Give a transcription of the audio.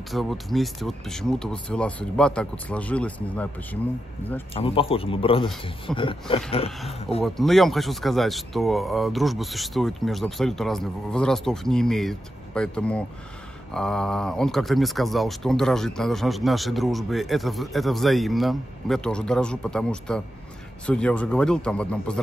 Вот вместе вот почему-то вот свела судьба, так вот сложилось, не знаю почему. Не знаешь почему? А мы похожи, мы бородатые. Вот. Но я вам хочу сказать, что дружба существует между абсолютно разных возрастов, не имеет. Поэтому он как-то мне сказал, что он дорожит нашей дружбой. Это взаимно. Я тоже дорожу, потому что сегодня я уже говорил там в одном поздравлении.